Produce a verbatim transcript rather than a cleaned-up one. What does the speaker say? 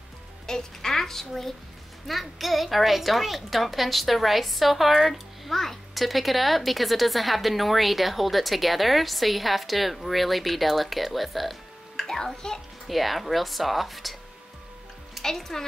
It's actually not good. All right, don't don't pinch the rice so hard. Why? To pick it up, because it doesn't have the nori to hold it together, so you have to really be delicate with it. Delicate? Yeah, real soft. I just want